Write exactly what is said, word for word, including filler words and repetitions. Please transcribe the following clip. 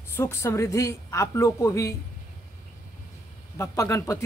सुख समृद्धि आप लोग को भी बप्पा गणपति।